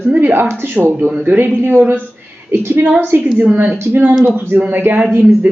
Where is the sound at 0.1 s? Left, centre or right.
Right.